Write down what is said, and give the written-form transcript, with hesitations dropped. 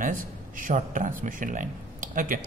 As short transmission line. Okay.